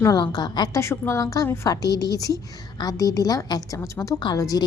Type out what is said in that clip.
লঙ্কা, একটা শুকনো লঙ্কা আমি ফাটিয়ে দিয়েছি। আর দিয়ে দিলাম 1 চামচ মতো কালো জিরে।